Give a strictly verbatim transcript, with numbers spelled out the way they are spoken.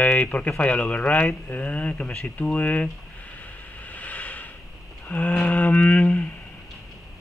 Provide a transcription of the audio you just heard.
¿Y por qué falla el override? Eh, que me sitúe. Um,